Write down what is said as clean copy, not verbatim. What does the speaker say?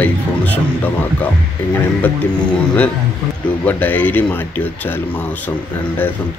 IPhone സ്വന്തമാക്കാം. ഇങ്ങനെ 83 രൂപ ഡെയിലി മാറ്റി വെച്ചാൽ മാസം 2.